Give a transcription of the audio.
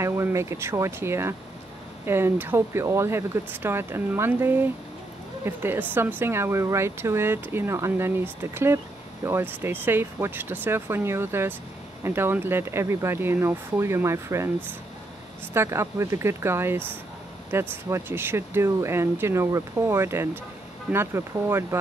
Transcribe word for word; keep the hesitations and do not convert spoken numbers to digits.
I will make it short here and hope you all have a good start on Monday. If there is something, I will write to it, you know, underneath the clip. You all stay safe, watch the cell phone users, and don't let everybody, you know, fool you, my friends. Stuck up with the good guys. That's what you should do, and, you know, report and not report, but